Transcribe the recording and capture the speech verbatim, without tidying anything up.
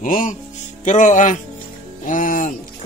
Oh, pero ah ah,